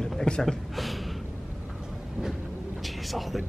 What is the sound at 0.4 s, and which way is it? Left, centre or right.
Speech, centre.